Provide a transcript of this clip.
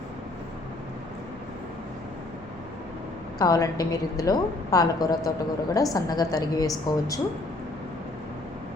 కావాలంటే మీరు ఇందులో పాలకూర, తోటకూర కూడా సన్నగా తరిగి వేసుకోవచ్చు.